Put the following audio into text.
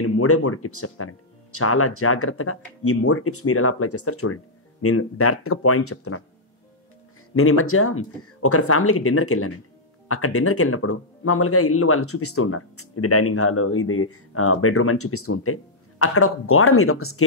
నేను మూడే మూడు టిప్స్ చెప్తానండి. చాలా జాగ్రత్తగా ఈ మూడు టిప్స్ మీరు ఎలా అప్లై చేస్తారో చూడండి. నేను డైరెక్ట్గా పాయింట్ చెప్తున్నాను. నేను ఈ మధ్య ఒకరి ఫ్యామిలీకి డిన్నర్కి వెళ్ళానండి. అక్కడ డిన్నర్కి వెళ్ళినప్పుడు మామూలుగా ఇల్లు వాళ్ళు చూపిస్తూ ఉన్నారు, ఇది డైనింగ్ హాల్, ఇది బెడ్రూమ్ అని చూపిస్తూ ఉంటే అక్కడ ఒక గోడ మీద ఒక స్కేల్.